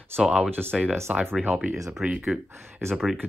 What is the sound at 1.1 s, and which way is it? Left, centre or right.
Speech, centre.